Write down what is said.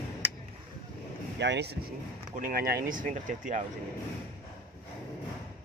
Yang ini kuningannya ini sering terjadi aus ini.